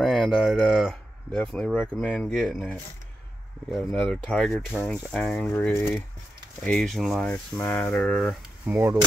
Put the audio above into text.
Brand, I'd definitely recommend getting it. We got another Tiger Turns Angry, Asian Lives Matter, Mortal.